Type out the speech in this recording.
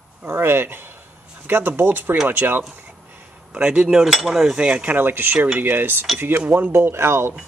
Alright, I've got the bolts pretty much out, but I did notice one other thing I'd kind of like to share with you guys. If you get one bolt out,